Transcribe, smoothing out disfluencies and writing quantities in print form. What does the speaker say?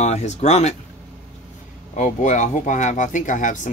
His grommet. Oh boy, I hope I have, I think I have some.